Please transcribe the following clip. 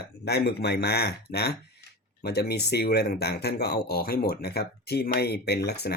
ได้หมึกใหม่มานะ มันจะมีซีลอะไรต่างๆ ท่านก็เอาออกให้หมดนะครับ ที่ไม่เป็นลักษณะ